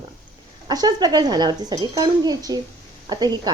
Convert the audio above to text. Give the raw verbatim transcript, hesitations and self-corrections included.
अशाच प्रकारे झाल्यावरती सगळी काढून घ्यायची. आता ही.